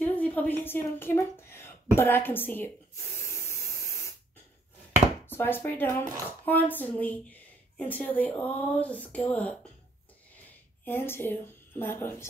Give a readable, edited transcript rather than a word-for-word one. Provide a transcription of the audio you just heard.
You probably can't see it on camera, but I can see it. So I spray it down constantly until they all just go up into my ponytail.